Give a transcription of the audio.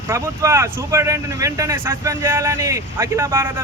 ప్రభుత్వ సూపరింటెండెంట్ను వెంటనే సస్పెండ్ చేయాలని అఖిల భారత.